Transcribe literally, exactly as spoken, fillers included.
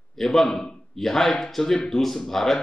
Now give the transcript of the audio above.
एवं यहाँ एक चलिए दूसरे भारत।